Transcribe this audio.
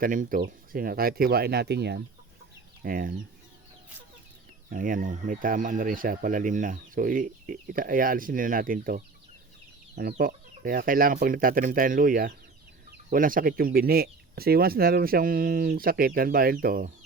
Tanim to. Kasi nga kahit hiwain natin yan. Ayan. Ayan oh, may tama na rin siya, palalim na. So iaalisin na natin to. Ano po? Kaya kailangan pag nagtatanim tayo ng luya, walang sakit yung binhi. Kasi once na meron siyang sakit, halimbawa to.